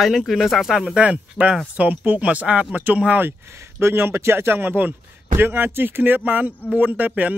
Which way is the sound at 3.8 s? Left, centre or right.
Right.